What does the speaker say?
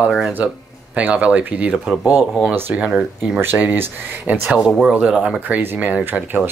Father ends up paying off LAPD to put a bullet hole in his 300E Mercedes and tell the world that I'm a crazy man who tried to kill his.